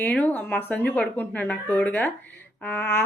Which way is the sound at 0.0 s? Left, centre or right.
Left.